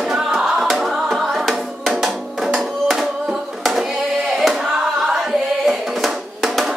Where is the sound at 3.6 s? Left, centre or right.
Centre.